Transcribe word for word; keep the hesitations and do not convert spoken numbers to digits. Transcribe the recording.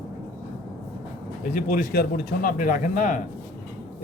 এই যে পরিষ্কার পরিচ্ছন্ন আপনি রাখেন না।